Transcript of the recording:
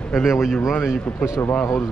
And then when you're running, you can push the rod holders.